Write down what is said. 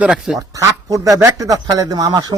রাখছে। থাপ্পড় দেয় ব্যাগটা দাঁত ফেলে দেবো আমার।